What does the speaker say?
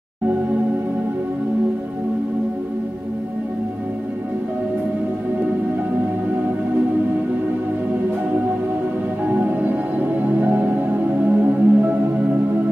(no speech)